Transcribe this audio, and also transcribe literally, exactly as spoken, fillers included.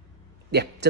Đẹp chất.